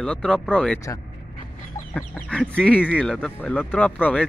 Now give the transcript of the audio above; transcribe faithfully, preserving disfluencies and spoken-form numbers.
El otro aprovecha. Sí, sí, el otro, el otro aprovecha.